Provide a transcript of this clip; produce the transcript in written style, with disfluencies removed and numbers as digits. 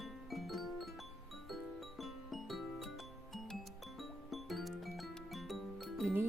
Ini.